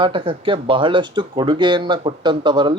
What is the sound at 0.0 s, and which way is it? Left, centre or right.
Speech, centre.